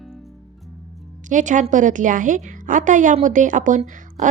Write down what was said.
हे छान परतले आहे. आता यामध्ये आपण